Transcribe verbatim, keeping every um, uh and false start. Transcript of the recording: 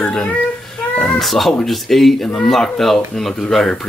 And, and so we just ate and then knocked out, you know, because we got here pretty.